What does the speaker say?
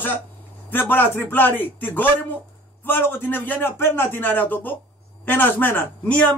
Δεν μπορεί να τριπλάρει την κόρη μου. Βάλω εγώ την Ευγένεια, παίρνα την άρα να το πω. Ένας με έναν. Μία.